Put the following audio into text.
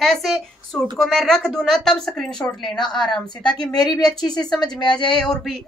ऐसे सूट को मैं रख दूं ना तब स्क्रीनशॉट लेना आराम से, ताकि मेरी भी अच्छी से समझ में आ जाए और भी।